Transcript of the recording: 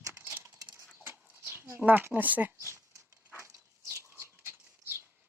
На, неси.